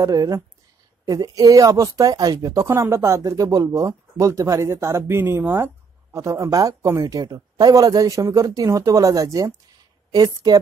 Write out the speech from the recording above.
এই অবস্থায় আসবে, তখন আমরা তাদেরকে বলতে পারি যে তারা বিনিময় অথবা বা কমিউটেটর। তাই বলা যায় সমীকরণ 3 হতে বলা যায় যে এইচ ক্যাপ।